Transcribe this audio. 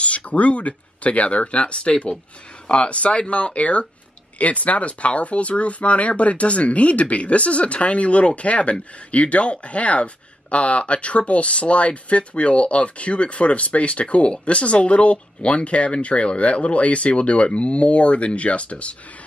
Screwed together, not stapled. Sidemount air. It's not as powerful as roof mount air, but it doesn't need to be. This is a tiny little cabin. You don't have a triple slide fifth wheel of cubic foot of space to cool. This is a little one cabin trailer. That little AC will do it more than justice.